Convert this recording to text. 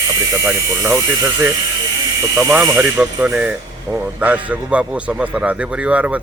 આપણી કથાની પૂર્ણાહુતિ થશે. તો તમામ હરિભક્તોને હું દાસ જગુબાપુ સમસ્ત રાધે પરિવાર.